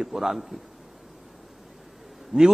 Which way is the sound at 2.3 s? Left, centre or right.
Centre.